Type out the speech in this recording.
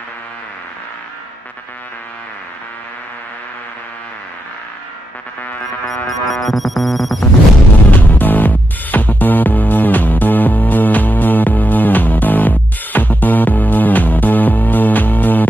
(no speech)